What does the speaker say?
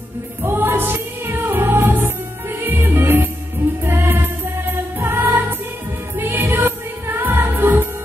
Очі його сухими у тебе в хаті, мій любий тату.